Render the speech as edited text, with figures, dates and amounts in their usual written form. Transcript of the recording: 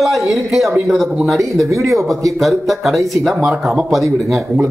இருக்கு அப்படின்றதுக்கு முன்னாடி இந்த வீடியோவை பத்திய கருத்தை கடைசியில மறக்காம பதிவிடுங்க. உங்களுக்கு.